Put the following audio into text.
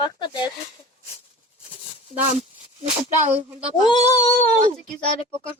Легко держиться. Да. Ми купляли Пацики, зараз покажу.